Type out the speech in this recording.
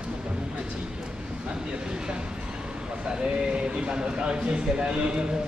Pasaré. Y cuando estaba.